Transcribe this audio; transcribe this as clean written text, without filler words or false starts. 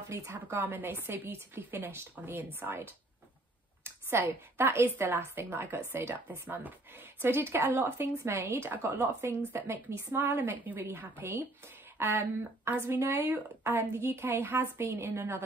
To have a garment that is so beautifully finished on the inside. So that is the last thing that I got sewed up this month. So I did get a lot of things made. I got a lot of things that make me smile and make me really happy. As we know, the UK has been in another